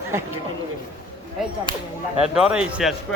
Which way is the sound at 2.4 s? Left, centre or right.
Centre.